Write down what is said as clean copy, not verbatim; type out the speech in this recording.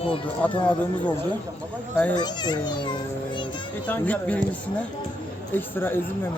Oldu, atamadığımız oldu. Yani lig birincisine ekstra ezilmeme.